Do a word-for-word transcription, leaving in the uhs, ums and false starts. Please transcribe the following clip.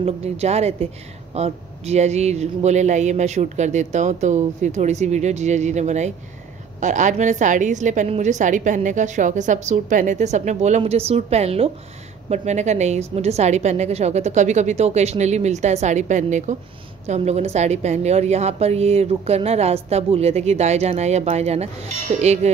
लोग जा रहे थे और जीजा जी बोले लाइए मैं शूट कर देता हूँ, तो फिर थोड़ी सी वीडियो जीजा जी ने बनाई। और आज मैंने साड़ी इसलिए पहनी, मुझे साड़ी पहनने का शौक़ है। सब सूट पहने थे, सबने बोला मुझे सूट पहन लो, बट मैंने कहा नहीं, मुझे साड़ी पहनने का शौक़ है। तो कभी कभी तो ओकेशनली मिलता है साड़ी पहनने को, तो हम लोगों ने साड़ी पहन ली। और यहाँ पर ये रुक कर ना रास्ता भूल गए थे कि दाएँ जाना है या बाएँ जाना है, तो एक।